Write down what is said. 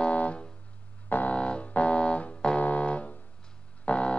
(no speech)